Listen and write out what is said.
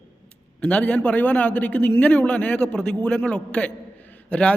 എന്നാൽ ഞാൻ പറയുവാൻ ആഗ്രഹിക്കുന്ന ഇങ്ങനെയുള്ള അനേക പ്രതികൂലങ്ങളൊക്കെ.